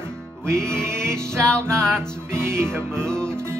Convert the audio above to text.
We shall not be moved.